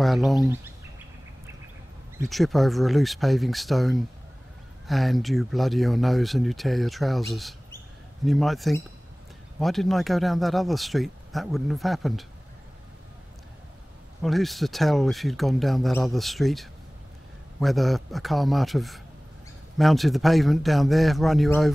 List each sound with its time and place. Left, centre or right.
0.0 s speech: centre
2.2 s speech: centre
14.2 s speech: centre